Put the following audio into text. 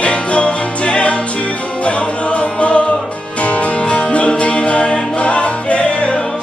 Ain't going down to the well no more. Believe I had my fill.